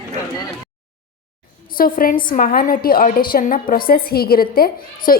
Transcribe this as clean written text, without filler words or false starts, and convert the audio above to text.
So friends, Mahanati ಆಡಿಷನ್ನ process ಹೀಗಿರುತ್ತೆ. So.